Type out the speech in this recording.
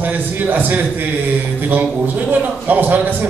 A decir, hacer este concurso. Y bueno, vamos a ver qué hacemos.